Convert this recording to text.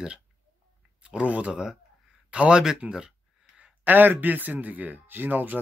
РУВД-ға талап етіңдер. Әр белсендіге жиналып.